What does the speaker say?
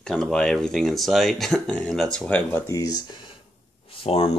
Kind of buy everything in sight, and that's why I bought these farm